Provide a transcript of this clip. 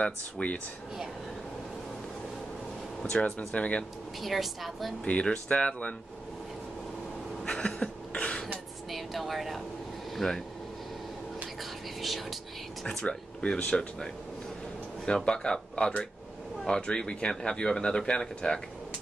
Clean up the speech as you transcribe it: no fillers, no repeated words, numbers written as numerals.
That's sweet. Yeah. What's your husband's name again? Peter Stadlin. Peter Stadlin. That's his name, don't wear it out. Right. Oh my god, we have a show tonight. That's right. We have a show tonight. Now buck up, Audrey. Audrey, we can't have you have another panic attack.